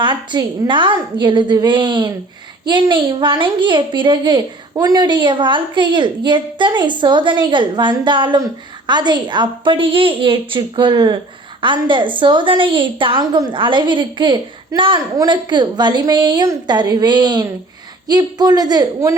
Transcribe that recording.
மாற்றி நான் எழுதுவேன். என்னை வணங்கிய பிறகு உன்னுடைய வாழ்க்கையில் எத்தனை சோதனைகள் வந்தாலும் அதை அப்படியே ஏற்றுக்கொள். அந்த சோதனையை தாங்கும் அளவிற்கு நான் உனக்கு வலிமையையும் தருவேன். இப்பொழுது.